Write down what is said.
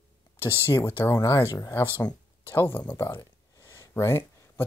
to see it with their own eyes or have someone tell them about it, right? But